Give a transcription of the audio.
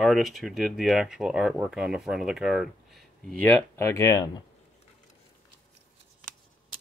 Artist who did the actual artwork on the front of the card. Yet again.